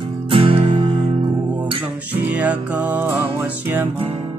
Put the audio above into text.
Cuồng lòng xia có hoa xia mò.